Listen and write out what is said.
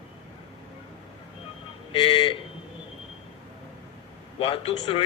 हे वाहतूक सुरळीत.